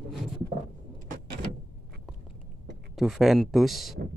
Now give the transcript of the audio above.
Juventus.